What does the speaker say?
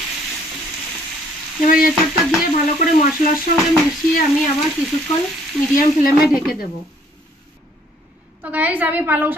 এবার এঁচোড়টা দিয়ে ভালো করে মশলার সঙ্গে মিশিয়ে আমি আবার কিছুক্ষণ মিডিয়াম ফ্লেমে ঢেকে দেব। তো গাইজ, আমি পালং